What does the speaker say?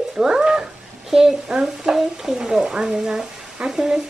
Blah. Honestly, I can go on and on. I can.